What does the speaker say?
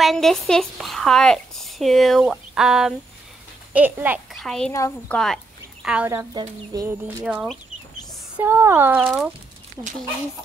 And this is part 2. It like kind of got out of the video. So these